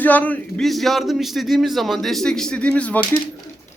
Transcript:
Biz yardım istediğimiz zaman, destek istediğimiz vakit.